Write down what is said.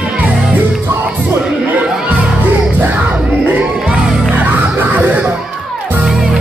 He talks with me. He tells me that I'm not his.